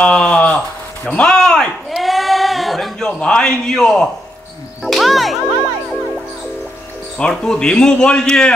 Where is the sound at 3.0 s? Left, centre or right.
Centre.